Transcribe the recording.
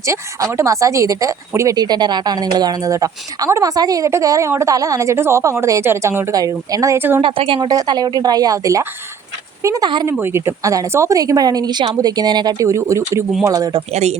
അങ്ങോട്ട് മസാജ് ചെയ്തിട്ട് മുടി വെട്ടിയിട്ട് എന്റെ റാട്ടാണ് നിങ്ങൾ കാണുന്നത് കേട്ടോ. അങ്ങോട്ട് മസാജ് ചെയ്തിട്ട് കയറി അങ്ങോട്ട് തല നനച്ചിട്ട് സോപ്പ് അങ്ങോട്ട് തേച്ച് ഉരച്ച് അങ്ങോട്ട് കഴുകും. എണ്ണ തേച്ചതുകൊണ്ട് അത്രയ്ക്ക് അങ്ങോട്ട് തലയോട്ടി ഡ്രൈ ആവത്തില്ല. പിന്നെ താരനും പോയി കിട്ടും. അതാണ് സോപ്പ് തേക്കുമ്പോഴാണ് എനിക്ക് ഷാമ്പു തേക്കുന്നതിനെക്കാട്ടി ഒരു ഒരു ഒരു ഗുമ്മുള്ളത് കേട്ടോ. അത്.